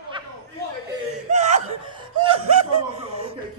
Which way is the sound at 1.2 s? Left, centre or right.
Right.